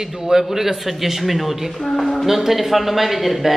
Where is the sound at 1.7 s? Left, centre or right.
Centre.